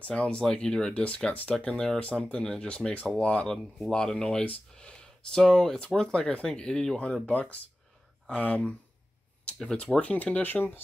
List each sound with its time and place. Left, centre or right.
0.0 s speech: centre
3.5 s speech: centre
7.2 s speech: left
9.9 s speech: left